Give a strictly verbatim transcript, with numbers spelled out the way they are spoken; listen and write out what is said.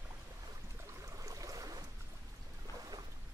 (no speech)